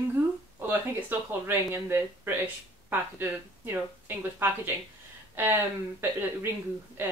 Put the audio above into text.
Although I think it's still called Ring in the British package, you know, English packaging. But Ringu